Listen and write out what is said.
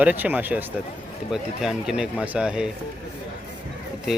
बरेचसे मासे असतात. ते बघ, तिथे आणखीन एक मासा आहे इथे.